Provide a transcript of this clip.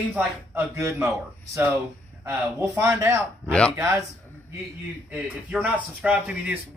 Seems like a good mower. So we'll find out. I mean, guys, you if you're not subscribed to me,